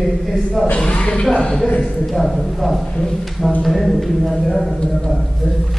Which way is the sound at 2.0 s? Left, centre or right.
Centre.